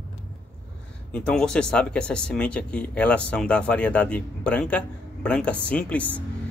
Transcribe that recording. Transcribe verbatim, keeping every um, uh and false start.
Então você sabe que essas sementes aqui, elas são da variedade branca, branca simples.